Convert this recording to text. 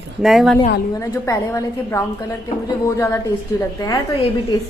नए वाले आलू है ना, जो पहले वाले थे ब्राउन कलर के, मुझे वो ज़्यादा टेस्टी लगते हैं, तो ये भी टेस्टी।